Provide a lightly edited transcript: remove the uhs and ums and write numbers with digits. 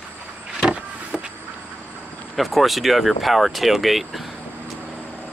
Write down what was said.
And of course, you do have your power tailgate.